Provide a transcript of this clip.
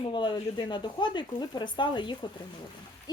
Людина доходи і коли перестала їх отримувати.